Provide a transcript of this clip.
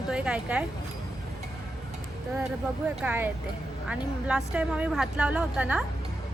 काय काय, तर बघूया काय आहे ते. आणि लास्ट टाइम आम्ही भात लावला होता ना.